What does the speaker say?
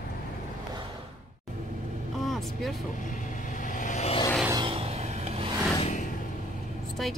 Oh, it's beautiful. Stay.